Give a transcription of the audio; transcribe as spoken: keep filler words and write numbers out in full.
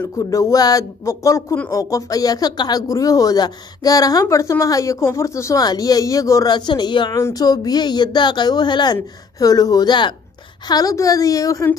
Ku dhowaad boqol kun oo qof ayaa ka qaxa guryahooda, gaar ahaan bartamaha iyo koonfurta Soomaaliya, iyagoo raadsanaya cunto, biyo iyo daaq ay u helaan xoolahooda. Xaaladdu aad ayay u xun.